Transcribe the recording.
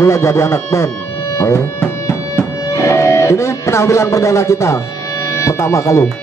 Jadi anak band. Oke. Ini penampilan perdana kita pertama kali.